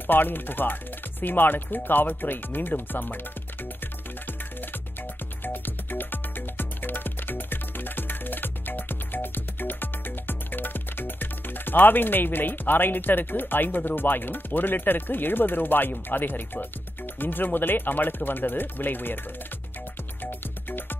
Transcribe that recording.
பாலியல் புகார். சீமானுக்கு காவல்துறை மீண்டும் சம்மன். ஆவின் நெய் விலை அரை லிட்டருக்கு 50 ரூபாயும் ஒரு லிட்டருக்கு 70 ரூபாயும் அதிகரிப்பு. இன்று முதலே அமலுக்கு வந்தது விலை உயர்வு.